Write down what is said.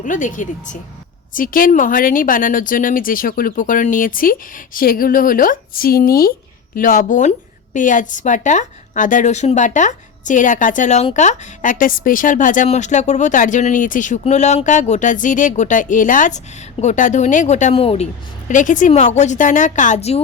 দেখিয়ে দিচ্ছি। চিকেন মহারানি বানানোর জন্য আমি যে সকল উপকরণ নিয়েছি সেগুলো হলো চিনি, লবণ, পেঁয়াজ বাটা, আদা রসুন বাটা, চেরা কাঁচা লঙ্কা, একটা স্পেশাল ভাজা মশলা করব তার জন্য নিয়েছি শুকনো লঙ্কা, গোটা জিরে, গোটা এলাচ, গোটা ধনে, গোটা মৌরি। রেখেছি মগজদানা, কাজু।